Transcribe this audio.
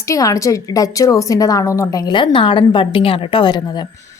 കാണിച്ച ഡച്ച് റോസിന്റെതാണോന്നുണ്ടെങ്കിൽ നാടൻ ബഡ്ഡിങ് ആണ് കേട്ടോ വരുന്നത്.